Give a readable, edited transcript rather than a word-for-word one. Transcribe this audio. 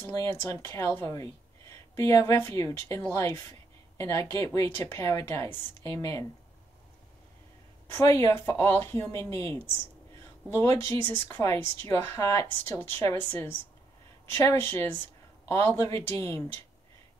Lance on Calvary, be our refuge in life and our gateway to paradise. Amen. Prayer for all human needs. Lord Jesus Christ, your heart still cherishes all the redeemed.